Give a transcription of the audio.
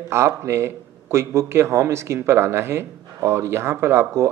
आपने क्विकबुक के home screen पर आना है और यहाँ पर आपको